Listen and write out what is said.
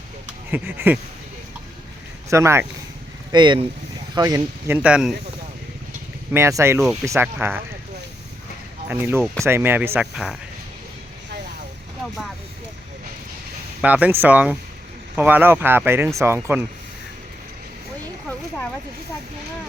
ส่วนมาก เอ้ย เขาเห็นแต่แม่ใส่ลูกไปซักผ้า อันนี้ลูกใส่แม่ไปซักผ้า เจ้าบาปไปเจ็บ บาปทั้งสอง เพราะว่าเราพาไปทั้งสองคน โอ้ย ข่อยอุตส่าห์ว่าสิไปซักอยู่งา